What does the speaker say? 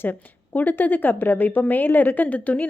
கொடுத்ததுக்கு அப்புறம் இப்போ மேலே இருக்க இந்த துணி.